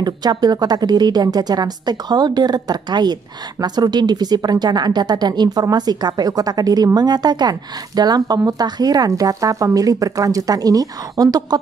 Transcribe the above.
Dukcapil Kota Kediri dan jajaran stakeholder terkait. Nasruddin, Divisi Perencanaan Data dan Informasi KPU Kota Kediri mengatakan dalam pemutakhiran data pemilih berkelanjutan ini untuk